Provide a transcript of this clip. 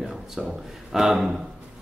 So.